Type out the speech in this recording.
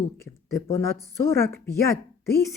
Де понад 45 тисяч.